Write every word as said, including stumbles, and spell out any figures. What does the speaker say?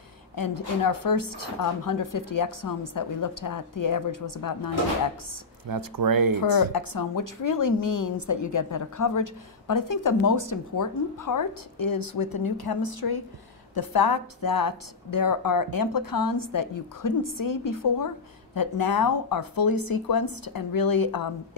And in our first um, one hundred fifty exomes that we looked at, the average was about ninety x. That's great. Per exome, which really means that you get better coverage. But I think the most important part is with the new chemistry, the fact that there are amplicons that you couldn't see before that now are fully sequenced and really um,